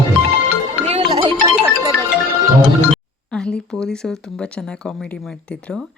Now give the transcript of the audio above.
ನೀವು ಲೈಕ್ ಮಾಡಿ, ಸಬ್ಸ್ಕ್ರೈಬ್ ಮಾಡಿ. ಅಲ್ಲಿ ಪೊಲೀಸರು ತುಂಬ ಚೆನ್ನಾಗಿ ಕಾಮಿಡಿ ಮಾಡ್ತಿದ್ರು.